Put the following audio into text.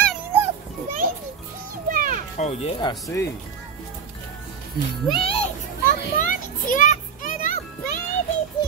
Look, baby T-Rex. Oh yeah, I see. Wait, a mommy T-Rex and a baby